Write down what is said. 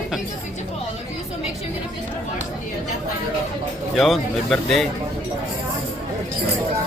Take a picture for all of you, so make sure you're gonna face towards that side. Yun, may birthday.